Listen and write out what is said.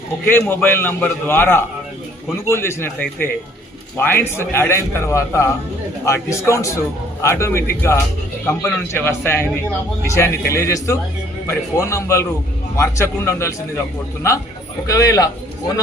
ఒకే mobile number ద్వారా కొనుగోలు చేసినట్లయితే పాయింట్స్ యాడ్ అయిన తర్వాత ఆ డిస్కౌంట్స్ ఆటోమేటిక్గా కంపెనీ నుంచే వస్తాయని విషయాన్ని తెలియజేస్తూ, మరి ఫోన్ నంబర్లు మార్చకుండా ఉండాల్సిందిగా కోరుతున్నా. ఒకవేళ ఫోన్